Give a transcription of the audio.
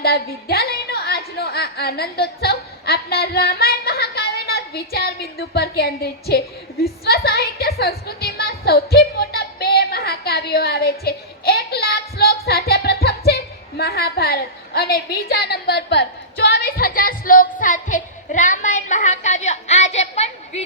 વિદ્યાલયનો આજનો આ આનંદોત્સવ આપના રામાયણ મહાકાવ્યના વિચાર બિંદુ પર કેન્દ્રિત છે. વિશ્વ સાહિત્ય સંસ્કૃતિમાં સૌથી મોટા બે મહાકાવ્યો આવે છે. 1 લાખ શ્લોક સાથે પ્રથમ છે મહાભારત અને બીજા નંબર પર 24,000 શ્લોક સાથે રામાયણ મહાકાવ્ય આજે પણ.